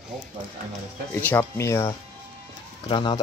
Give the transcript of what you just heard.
Ich habe mir Granat.